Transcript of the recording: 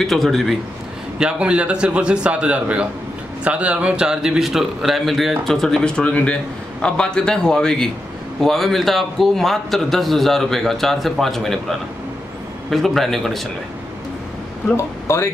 64 GB, ये आपको मिल जाता है सिर्फ और सिर्फ 7,000 रुपये का। 7,000 रुपये में 4 GB RAM मिल रही है, 64 GB storage मिल रही है। अब बात करते हैं हुआवे की। हुआवे मिलता है आपको मात्र 10,000 रुपये का, 4 से 5 महीने पुराना, बिल्कुल brand new condition में। और एक।